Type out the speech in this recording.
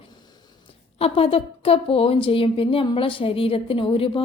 അപ്പോൾ അതൊക്കെ പോവും ചെയ്യും. പിന്നെ നമ്മളെ ശരീരത്തിന് ഒരുപാട്.